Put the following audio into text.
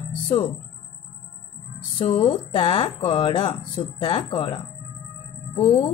ସୁ, ସୁ ତା କଳ, ସୂତା କଳ। ପୁ।